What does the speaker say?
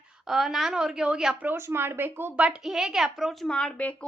ನಾನು ಅವ್ರಿಗೆ ಹೋಗಿ ಅಪ್ರೋಚ್ ಮಾಡಬೇಕು, ಬಟ್ ಹೇಗೆ ಅಪ್ರೋಚ್ ಮಾಡಬೇಕು?